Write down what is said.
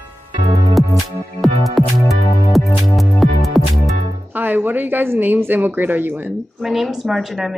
Hi, what are you guys' names and what grade are you in? My name is Marge and I'm